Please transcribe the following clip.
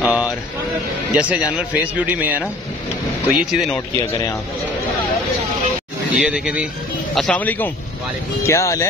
और जैसे जानवर फेस ब्यूटी में है ना, तो ये चीज़ें नोट किया करें आप। ये देखें जी, अस्सलाम वालेकुम, क्या हाल है?